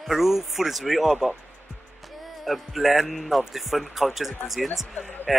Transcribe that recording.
Peru food is really all about a blend of different cultures and cuisines.